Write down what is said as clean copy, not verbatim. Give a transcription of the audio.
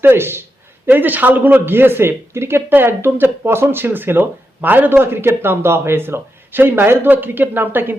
23। এই যে সালগুলো গিয়েছে, ক্রিকেটটা একদম যে পচনশীল ছিল, মায়ের দোয়া ক্রিকেট নাম দেওয়া হয়েছিল। সেই মায়ের দোয়া ক্রিকেট নামটা কিন্তু।